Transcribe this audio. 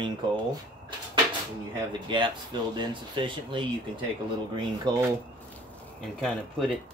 Green coal. When you have the gaps filled in sufficiently, you can take a little green coal and kind of put it